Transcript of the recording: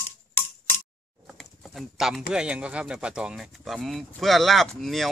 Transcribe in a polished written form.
อันตำเพื่อหยังก็ครับเนี่ย ป่าตองเนี่ย ตำเพื่อลาบเหนียว